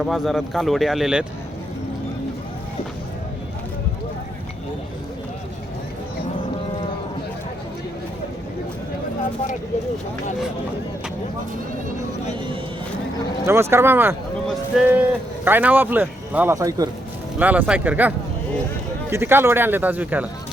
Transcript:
बाजारात कालवडी आलेले आहेत. नमस्कार मामा. नमस्ते. काय नाव आपलं? लाला सायकर. लाला सायकर का? किती कालवडी आणलेत आज विकायला?